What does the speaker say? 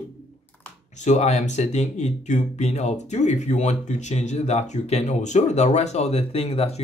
So I am setting it to pin of 2. If you want to change that, you can also. The rest of the thing that you